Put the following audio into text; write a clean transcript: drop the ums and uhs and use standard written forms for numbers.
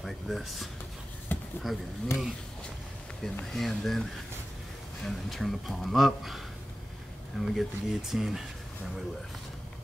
Like this, hugging the knee, getting the hand in, and then turn the palm up, and we get the guillotine, and we lift.